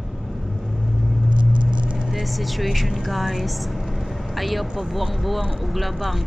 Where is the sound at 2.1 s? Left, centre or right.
Centre.